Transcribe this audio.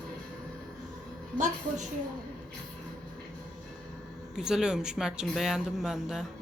Bak koşuyor. Güzel övmüş Mert'cim, beğendim ben de.